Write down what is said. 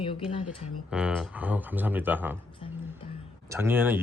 요긴하게 잘 먹고. 응, 아유, 감사합니다. 감사합니다. 작년에는.